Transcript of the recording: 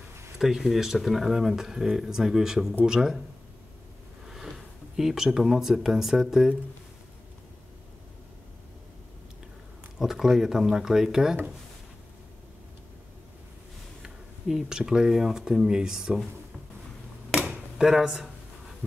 W tej chwili jeszcze ten element znajduje się w górze i przy pomocy pęsety odkleję tam naklejkę i przykleję ją w tym miejscu. Teraz